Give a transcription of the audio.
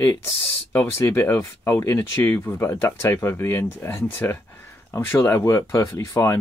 It's obviously a bit of old inner tube with a bit of duct tape over the end, and I'm sure that would work perfectly fine.